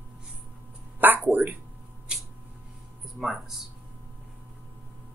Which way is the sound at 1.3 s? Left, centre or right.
Right.